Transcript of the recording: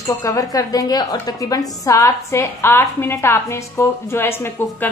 इसको कवर कर देंगे और तकरीबन 7 से 8 मिनट आपने इसको जो है इसमें कुक कर।